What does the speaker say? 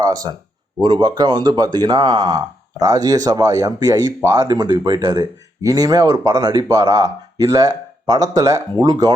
ஹாசன் ஒரு பக்கம் வந்து பார்த்தீங்கன்னா ராஜ்யசபா எம்பி ஆகி பார்லிமெண்ட்டுக்கு போயிட்டார். இனிமே அவர் படம் நடிப்பாரா, இல்லை படத்தில் முழு கவனம்?